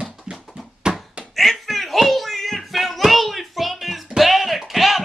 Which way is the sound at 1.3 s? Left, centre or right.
Centre.